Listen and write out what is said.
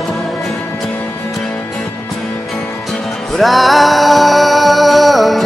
But I